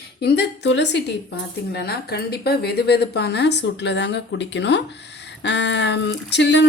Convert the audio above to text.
இந்த துளசி டீ பார்த்தீங்களன்னா கண்டிப்பாக வெது வெதுப்பான சூட்டில் தாங்க குடிக்கணும். சில்லுன்னு.